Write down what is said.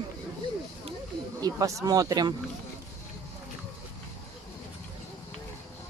И посмотрим.